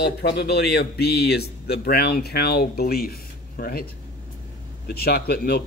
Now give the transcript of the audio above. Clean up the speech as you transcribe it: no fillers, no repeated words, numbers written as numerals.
Probability of B is the brown cow belief, right? The chocolate milk.